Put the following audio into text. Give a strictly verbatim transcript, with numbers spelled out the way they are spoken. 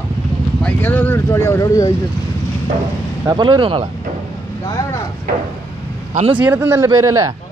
അവരോട് ചോദിക്കും. പേപ്പറിൽ വരും നാളെ. അന്ന് സീനത്തിന്നല്ലേ പേരല്ലേ?